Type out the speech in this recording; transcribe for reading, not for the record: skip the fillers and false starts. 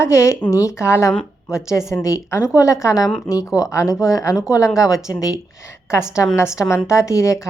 అలాగే నీ కాలం వచ్చేసింది. అనుకూల కాలం నీకు అనుకూలంగా వచ్చింది. కష్టం నష్టమంతా తీరే.